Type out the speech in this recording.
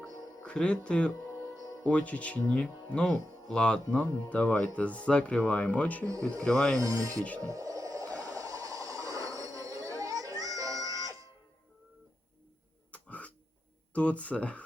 Закрити очі чи ні? Ну, ладно, давайте закриваємо очі, відкриваємо міфічний. Хто це?